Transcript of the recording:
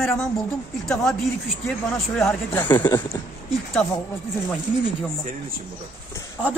Kameraman buldum. İlk defa 1 2 3 diye bana şöyle hareket yaptı. İlk defa orospu çocuğuma yemin ediyorum bak. Senin için bu da. Adı.